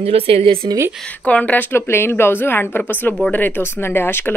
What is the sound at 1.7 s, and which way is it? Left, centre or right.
Speech, left.